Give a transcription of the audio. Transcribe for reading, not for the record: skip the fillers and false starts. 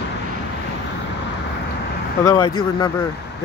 Although I do remember